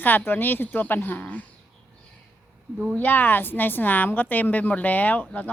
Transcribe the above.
ค่ะตัวนี้คือตัวปัญหา ดูหญ้าในสนามก็เต็มไปหมดแล้วเราต้อง